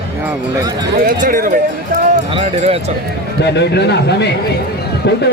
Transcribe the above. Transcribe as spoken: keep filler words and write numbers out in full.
స్వామి.